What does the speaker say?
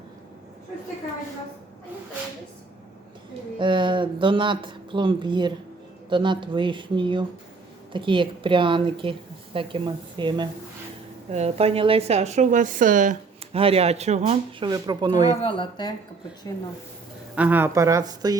Що цікавить вас? Донат пломбір, донат вишнею, такі як пряники з всякими цими. Пані Леся, а що у вас гарячого? Що ви пропонуєте? Кава, лате, капучино. Ага, апарат стоїть.